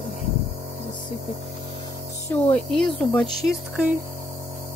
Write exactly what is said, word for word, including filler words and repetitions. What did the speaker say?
Засыпать. Все, и зубочисткой.